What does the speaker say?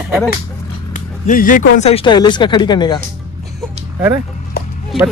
अरे ये कौन सा स्टाइल है इसका खड़ी करने का? अरे।